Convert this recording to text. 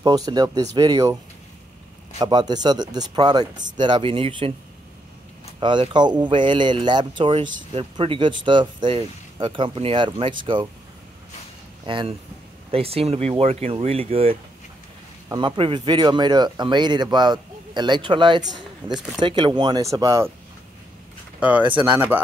Posting up this video about this products that I've been using. They're called UVL Laboratories. They're pretty good stuff. They're a company out of Mexico, and they seem to be working really good. On my previous video, I made it about electrolytes. And this particular one is about it's an